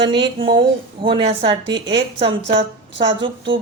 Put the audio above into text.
कणिक मऊ होण्यासाठी 1 चमचा साजूक तूप.